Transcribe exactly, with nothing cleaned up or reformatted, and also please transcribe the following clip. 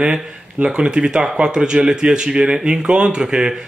La connettività quattro G L T E ci viene incontro, che